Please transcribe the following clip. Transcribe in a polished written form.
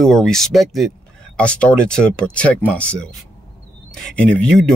Or respected, I started to protect myself. And if you do